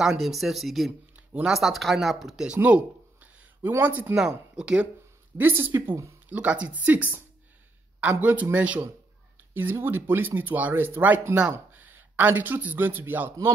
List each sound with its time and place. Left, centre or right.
0.0 s speech: centre
1.1 s a sound: centre
1.5 s speech: centre
2.5 s a sound: right
3.8 s speech: right
4.1 s speech: centre
5.4 s speech: right
6.2 s a man's voice: centre